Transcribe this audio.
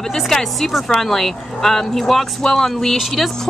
But this guy's super friendly. He walks well on leash. He does